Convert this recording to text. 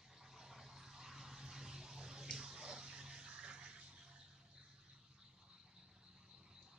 (no speech)